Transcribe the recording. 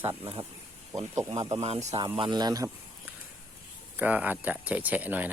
สัตว์นะครับฝนตกมาประมาณ3 วันแล้วนะครับ ก็อาจจะแฉะๆหน่อยนะ